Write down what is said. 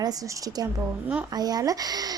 സൃഷ്ടിക്കാൻ പോകുന്നു. അയാൾ.